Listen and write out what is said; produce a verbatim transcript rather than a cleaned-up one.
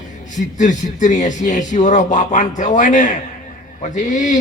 સિત્તેર સિત્તેર એસી એસી વર્ષ બાપાને થયો હોય ને પછી.